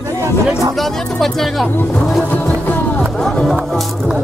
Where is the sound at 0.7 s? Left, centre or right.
Centre.